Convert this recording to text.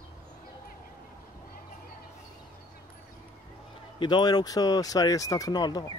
Idag är det också Sveriges nationaldag.